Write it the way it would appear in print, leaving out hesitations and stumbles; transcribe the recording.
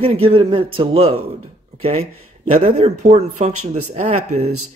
Going to give it a minute to load, okay? Now, the other important function of this app is